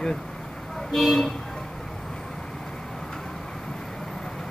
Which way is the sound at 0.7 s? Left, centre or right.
Centre.